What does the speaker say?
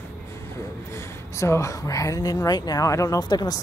So we're heading in right now. I don't know if they're gonna.